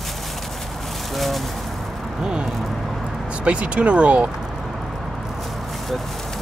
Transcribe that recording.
Some spicy tuna roll. But